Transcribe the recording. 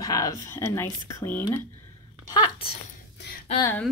Have a nice clean pot.